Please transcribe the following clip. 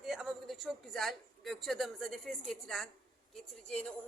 Ama bugün de çok güzel Gökçeada'mıza nefes getireceğini.